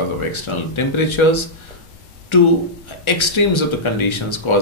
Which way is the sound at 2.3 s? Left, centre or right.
Left.